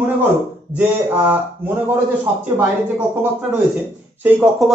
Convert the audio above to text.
মনে করো যে সবচেয়ে বাইরে যে কক্ষপথটা রয়েছে সেই কক্ষপথ।